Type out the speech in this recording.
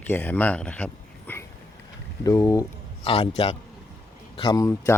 แก่มากนะครับ ดูอ่านจาก คำจา